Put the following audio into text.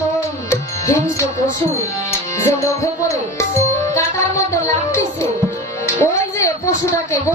হিংস্র পশু যে লোভে করে কাটার মধ্যে লাফ দিছে, ওই যে পশুটাকে।